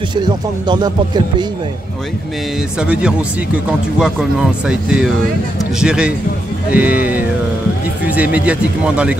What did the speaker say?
Chez les enfants dans n'importe quel pays. Mais... Oui, mais ça veut dire aussi que quand tu vois comment ça a été géré et diffusé médiatiquement dans les